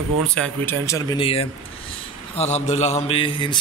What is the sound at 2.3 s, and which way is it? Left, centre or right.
Mantra, centre.